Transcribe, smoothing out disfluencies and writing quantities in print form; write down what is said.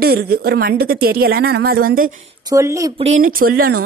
இருக்கு. ஒரு மண்டுக்கு தெரியலைன்னா நம்ம அது வந்து சொல்லி இப்படின்னு சொல்லணும்.